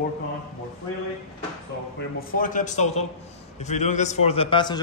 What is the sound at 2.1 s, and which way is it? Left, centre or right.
A man's voice, left.